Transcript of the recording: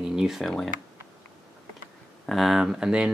New firmware. And then